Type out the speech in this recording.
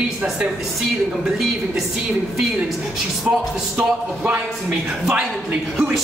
Reason I stare at the ceiling and believing deceiving feelings. She sparks the start of riots in me, violently. Who is